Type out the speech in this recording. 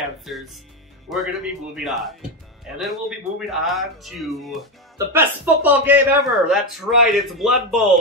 Answers. We're going to be moving on. And then we'll be moving on to the best football game ever. That's right, it's Bloodbowl.